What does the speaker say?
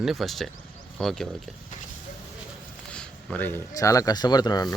అన్నీ ఫస్టే. Okay okay. మరి చాలా కష్టపడుతున్నాడు అన్న.